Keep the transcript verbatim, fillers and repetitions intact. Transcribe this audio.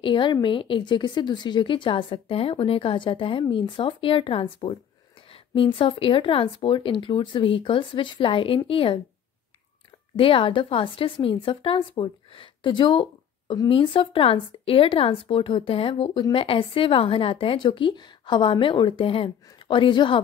Air में एक जगह से दूसरी जगह जा सकते हैं, उन्हें कहा जाता है means of air transport. Means of air transport includes vehicles which fly in air. They are the fastest means of transport. तो जो means of trans air transport होते हैं वो उनमें ऐसे वाहन आते हैं जो कि हवा में उड़ते हैं और ये जो हवा।